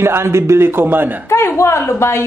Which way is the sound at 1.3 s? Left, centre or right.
Left.